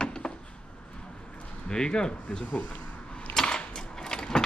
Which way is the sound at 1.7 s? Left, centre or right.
Left.